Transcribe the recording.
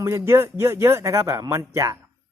มันเยอะเยอะเยอะนะครับมันจะ